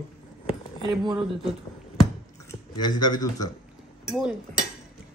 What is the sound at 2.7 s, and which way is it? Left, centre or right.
Speech, centre.